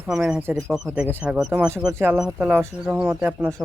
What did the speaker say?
Farm and হ্যাচারির পক্ষ থেকে স্বাগতম। আশা করছি আল্লাহ তাআলা অশেষ রহমতে আপনার।